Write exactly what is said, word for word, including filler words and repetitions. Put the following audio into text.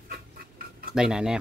Đây nè anh em.